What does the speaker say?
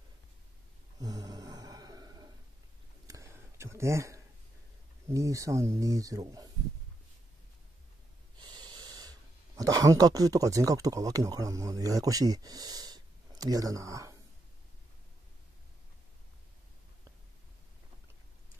ちょっと待って。2320。また半角とか全角とかわけのわからん。もうややこしい。嫌だな。